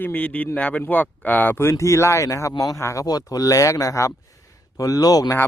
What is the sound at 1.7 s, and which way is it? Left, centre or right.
Speech, left.